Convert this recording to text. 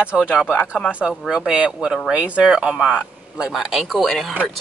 I told y'all, but I cut myself real bad with a razor on my ankle, and it hurts.